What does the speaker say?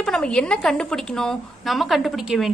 இப்போ நம்ம என்ன கண்டுபிடிக்கணும்? நம்ம கண்டுபிடிக்க வேண்டிய